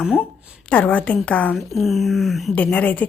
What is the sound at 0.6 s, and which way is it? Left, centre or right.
Speech, left.